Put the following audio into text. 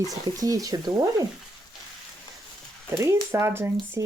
Такі чудові. Три саджанці.